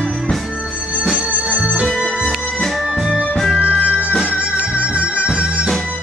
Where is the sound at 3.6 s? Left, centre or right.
Right.